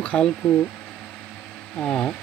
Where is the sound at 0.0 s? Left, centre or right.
Centre.